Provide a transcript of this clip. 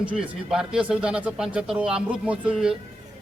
25 ही भारतीय संविधानाचं 75 अमृत महोत्सवी.